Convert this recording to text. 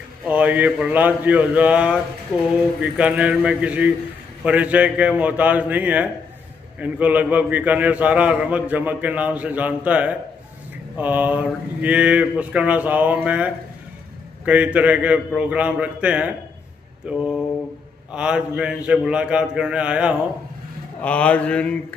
और ये प्रहलाद जी ओझा को बीकानेर में किसी परिचय के मोहताज नहीं है। इनको लगभग बीकानेर सारा रमक झमक के नाम से जानता है। और ये पुष्करणा सावा में कई तरह के प्रोग्राम रखते हैं। तो आज मैं इनसे मुलाकात करने आया हूँ। आज।